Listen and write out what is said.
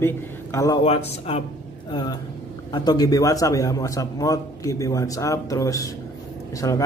Kalau WhatsApp atau GB WhatsApp ya, WhatsApp mode, GB WhatsApp, terus misalkan.